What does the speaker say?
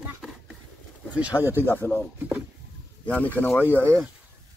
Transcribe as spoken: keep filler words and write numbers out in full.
مفيش حاجة تقع في الأرض. يعني كنوعيه إيه.